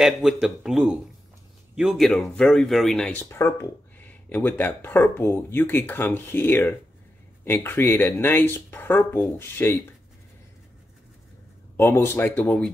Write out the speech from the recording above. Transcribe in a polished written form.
That with the blue, you'll get a very, very nice purple. And with that purple, you could come here and create a nice purple shape, almost like the one we